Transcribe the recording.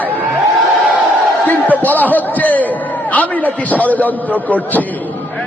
কিন্তু বলা হচ্ছে আমি নাকি ষড়যন্ত্র করছি।